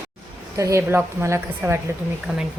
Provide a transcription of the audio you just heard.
तर हे ब्लॉग तुम्हाला कसं वाटलं तुम्ही कमेंट.